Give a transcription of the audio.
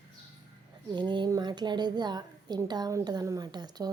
నేను ఏం మాట్లాడేది వింటూ ఉంటుంది అనమాట.